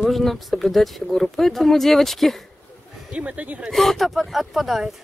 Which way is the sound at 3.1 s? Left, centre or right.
Right.